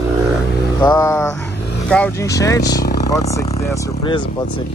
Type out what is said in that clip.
Tá. Carro de enchente, pode ser que tenha surpresa, pode ser que